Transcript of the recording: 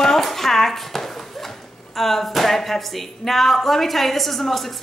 12 pack of Diet Pepsi. Now, let me tell you, this is the most expensive.